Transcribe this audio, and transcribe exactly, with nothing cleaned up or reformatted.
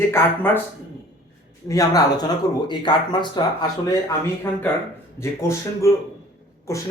যে কাটমার্কস নিয়ে আমরা আলোচনা করব, এই কাটমার্কসটা আসলে আমি এখানকার যে কোশ্চেনগুলো কোশ্চেন।